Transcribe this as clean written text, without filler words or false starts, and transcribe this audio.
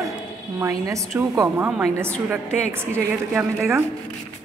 -2, -2 रखते हैं एक्स की जगह तो क्या मिलेगा?